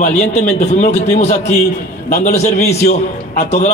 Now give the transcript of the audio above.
Valientemente fuimos los que estuvimos aquí dándole servicio a toda la